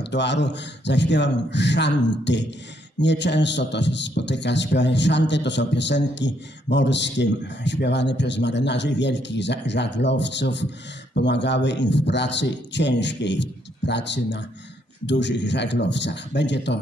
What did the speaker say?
Repertuaru zaśpiewam szanty. Nieczęsto to się spotyka śpiewanie szanty, to są piosenki morskie śpiewane przez marynarzy wielkich żaglowców. Pomagały im w pracy ciężkiej, w pracy na dużych żaglowcach. Będzie to